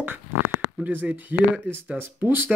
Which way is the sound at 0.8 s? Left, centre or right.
Right.